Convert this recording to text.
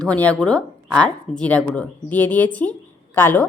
ধনিয়া গুঁড়ো আর জিরা গুঁড়ো। দিয়ে দিয়েছি কালো।